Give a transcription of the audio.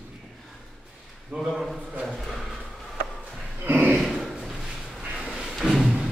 Много пропускаешь.